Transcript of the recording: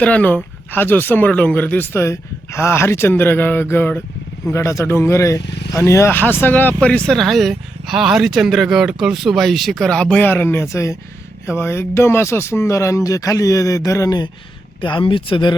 मित्रांनो, हा जो समोर डोंगर दिसतोय हा हरिश्चंद्र गडाचा डोंगर आहे आणि हा सगळा परिसर आहे हा हरिश्चंद्रगड कळसुबाई शिखर अभयारण्याचा आहे. हे बघा, एकदम असं सुंदर आणि जे खाली हे धरण आहे ते आंबीचं धरण.